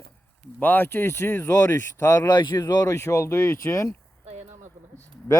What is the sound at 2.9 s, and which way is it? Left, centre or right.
Speech, left.